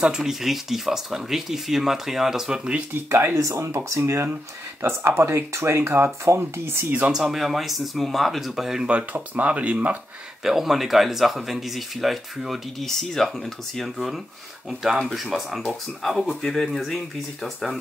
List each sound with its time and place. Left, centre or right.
0.2 s speech: centre
2.9 s speech: right
3.3 s speech: right
4.8 s speech: right
7.1 s speech: centre
8.8 s speech: right
10.4 s speech: centre